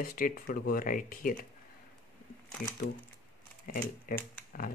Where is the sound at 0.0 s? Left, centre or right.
Left.